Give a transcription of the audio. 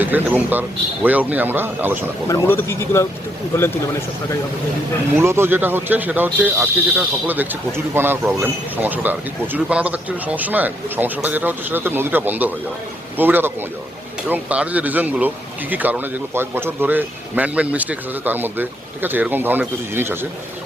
দেখলেন এবং তার ওয়ে আউট নিয়ে আমরা আলোচনা করলাম। মানে মূলত কি কিগুলো ধরলেন তুলে, মানে সরকারি হবে? মূলত যেটা হচ্ছে সেটা হচ্ছে আজকে যেটা সকলে দেখছে কচুরিপানার প্রবলেম, সমস্যাটা আর কি। কচুরিপানাটা অ্যাকচুয়ালি সমস্যা নয়, সমস্যাটা যেটা হচ্ছে সেটা হচ্ছে নদীটা বন্ধ হয়ে যাওয়া, গভীরতা কমে যাওয়া এবং তার যে রিজনগুলো কী কী কারণে, যেগুলো কয়েক বছর ধরে ম্যানমেড মিস্টেক্স আছে তার মধ্যে, ঠিক আছে, এরকম ধরনের কিছু জিনিস আছে।